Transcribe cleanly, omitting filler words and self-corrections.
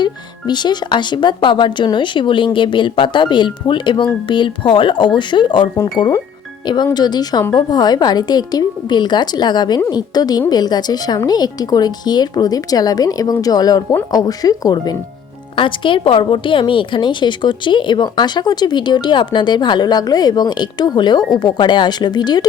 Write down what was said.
বিশেষ আশীর্বাদ পাওয়ার জন্য শিবলিঙ্গে বেলপাতা, বেলফুল এবং বেলফল অবশ্যই অর্পণ করুন এবং যদি সম্ভব হয় বাড়িতে একটি বেলগাছ লাগাবেন। নিত্যদিন বেলগাছের সামনে একটি করে ঘিয়ের প্রদীপ জ্বালাবেন এবং জল অর্পণ অবশ্যই করবেন। আজকের পর্বটি আমি এখানেই শেষ করছি এবং আশা করছি ভিডিওটি আপনাদের ভালো লাগলো এবং একটু হলেও উপকারে আসলো। ভিডিওটি।